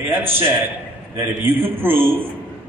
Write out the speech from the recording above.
They have said that if you can prove